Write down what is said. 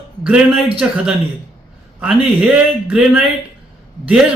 ग्रेनाईटच्या खदानी आहेत आणि हे ग्रेनाईट देश.